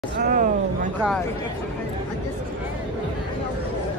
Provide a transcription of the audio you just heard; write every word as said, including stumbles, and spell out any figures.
Oh my God.